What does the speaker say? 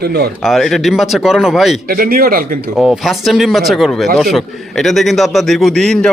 আর এটা ডিম বাচ্চা করানো ভাই? এটা নিউ অ্যাডাল্ট কিন্তু। ও, ফার্স্ট টাইম ডিম বাচ্চা করবে। দর্শক, এটাতে কিন্তু আপনার দীর্ঘদিন।